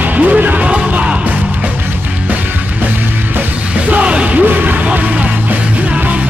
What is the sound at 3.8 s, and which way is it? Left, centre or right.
Music, right.